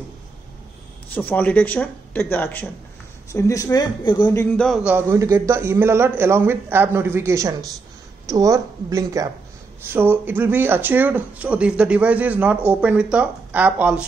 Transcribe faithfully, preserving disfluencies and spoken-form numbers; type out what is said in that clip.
So fall detection, take the action. So in this way we are going to, the, uh, going to get the email alert along with app notifications to our Blynk app. So it will be achieved. So if the device is not open with the app also.